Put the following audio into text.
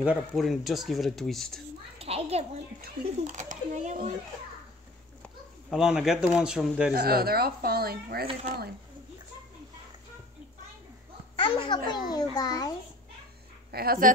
You got to put in, just give it a twist. Can I get one? Can I get one? Alana, get the ones from Daddy's lab. Uh-oh, they're all falling. Where are they falling? I'm helping you guys. All right, how's that?